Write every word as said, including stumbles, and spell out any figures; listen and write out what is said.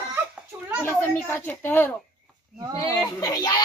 Chulada. Y ese es mi cachetero. No. Eh, ya.